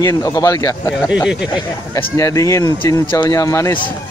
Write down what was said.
Dingin, oh kebalik ya. Esnya dingin, cincaunya manis.